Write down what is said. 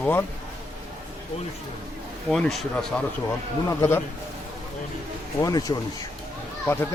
Soğan 13 lira. 13 lira sarı soğan. Buna kadar 13 13. Patates.